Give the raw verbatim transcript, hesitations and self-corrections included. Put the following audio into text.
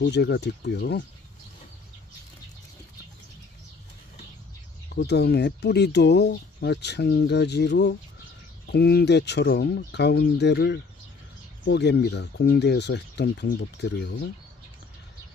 도제가 됐고요. 그 다음에 뿌리도 마찬가지로 공대처럼 가운데를 뽀갭니다. 공대에서 했던 방법대로요.